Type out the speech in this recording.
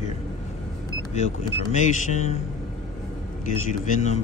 Here. Vehicle information, gives you the VIN number.